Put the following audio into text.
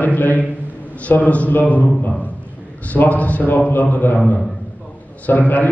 नागरिकलाई सर्वसुलभ रूपमा स्वास्थ्य सेवा उपलब्ध गराउन सरकारी।